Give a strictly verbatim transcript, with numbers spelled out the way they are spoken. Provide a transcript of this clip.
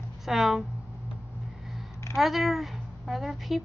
So, are there, are there people?